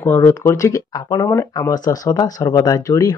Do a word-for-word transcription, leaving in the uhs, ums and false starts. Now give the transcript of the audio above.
ଅନୁରୋଧ କରୁଛି କି ଆପଣମାନେ ଆମ ସହ ସଦା ସର୍ବଦା ଯୋଡ଼ି।